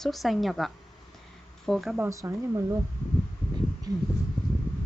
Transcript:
Xuất sang Nhật ạ. Phôi carbon xoắn cho mình luôn.